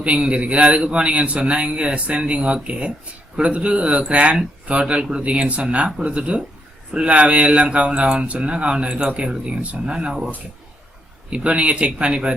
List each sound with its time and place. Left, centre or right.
0.0 s speech: right
11.3 s speech: right